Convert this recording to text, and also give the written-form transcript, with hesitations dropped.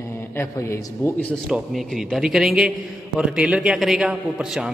FIIs, वो इस stock में खरीदारी करेंगे। और रिटेलर क्या करेगा, वो परेशान।